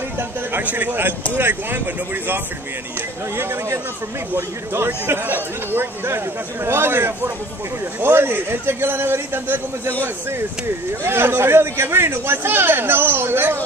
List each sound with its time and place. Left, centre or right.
0.5 s speech: right
3.3 s speech: right